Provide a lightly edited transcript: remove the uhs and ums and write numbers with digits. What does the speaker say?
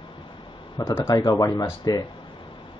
戦いが終わりまして。